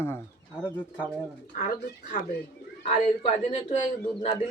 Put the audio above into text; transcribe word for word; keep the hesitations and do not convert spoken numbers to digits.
আরো দুধ খাবে। আরো দুধ খাবে। আর এর কয়দিন একটু এই দুধ না দিলে।